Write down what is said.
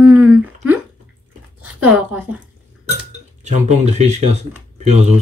Xudo xohlasa. Champongni fishkasi piyoz.